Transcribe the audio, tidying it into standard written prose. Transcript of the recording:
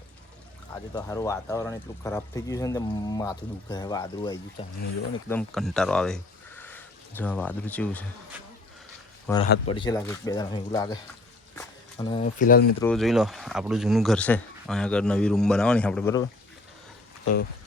આજે તો સારું વાતાવરણ એટલું ખરાબ થઈ ગયું છે ને તે માથું દુખે. વાદળું આવી ગયું છે, જો ને, એકદમ કંટાળો આવે. જો વાદળું કેવું છે, વરસાદ પડશે લાગે એક બે દાડા એવું લાગે. અને ફિલહાલ મિત્રો, જોઈ લો, આપણું જૂનું ઘર છે. અહીંયા આગળ નવી રૂમ બનાવવાની આપણે, બરાબર? તો.